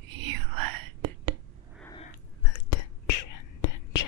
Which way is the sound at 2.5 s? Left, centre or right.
Left.